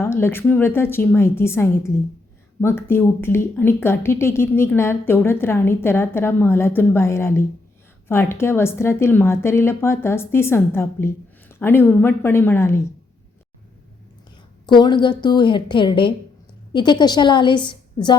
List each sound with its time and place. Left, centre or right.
0.0 s speech: centre
14.7 s a woman's voice: centre